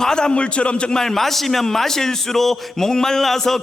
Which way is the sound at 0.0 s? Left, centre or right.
Centre.